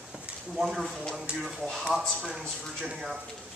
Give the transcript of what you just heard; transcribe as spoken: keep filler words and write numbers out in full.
Wonderful and beautiful Hot Springs, Virginia.